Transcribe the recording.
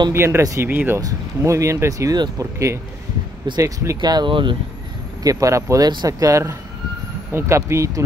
Son bien recibidos, muy bien recibidos, porque les he explicado que para poder sacar un capítulo.